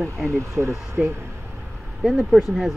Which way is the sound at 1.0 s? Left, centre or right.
Centre.